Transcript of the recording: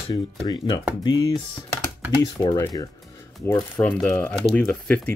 2, 3, no, these four right here were from the, I believe, the 50